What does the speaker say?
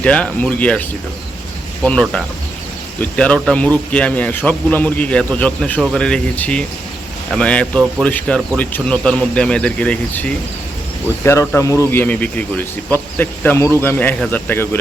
এটা মুরগি আসছিল 15টা। তো 13টা মুরগকে আমি সবগুলো মুরগিকে এত যত্নের সহকারে রেখেছি এবং এত পরিষ্কার পরিচ্ছন্নতার মধ্যে আমি এদেরকে রেখেছি। ওই 13টা মুরগি আমি বিক্রি করেছি। প্রত্যেকটা মুরগ আমি 1000 টাকা করে।